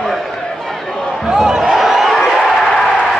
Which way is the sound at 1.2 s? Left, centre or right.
Centre.